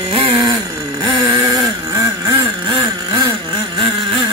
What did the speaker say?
(no speech)